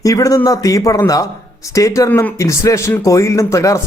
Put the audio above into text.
ഇവിടെ നിന്ന് തീ പടർന്ന സ്റ്റേറ്ററിനും ഇൻസുലേഷൻ കോയിലിനും തകരാർ.